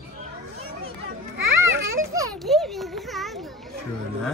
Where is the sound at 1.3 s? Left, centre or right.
Right.